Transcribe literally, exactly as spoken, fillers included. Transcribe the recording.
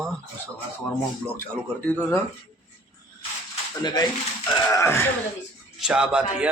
સવાર સવારમાં બ્લોગ ચાલુ કરી દીધો છે અને કઈ ચા બા તૈયાર.